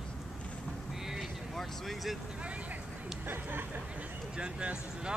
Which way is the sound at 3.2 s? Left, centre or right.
Right.